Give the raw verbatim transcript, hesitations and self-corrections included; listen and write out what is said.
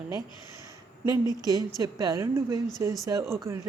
ఉన్నాయి. నేను నీకేం చెప్పాను, నువ్వేం చేసావు? ఒక.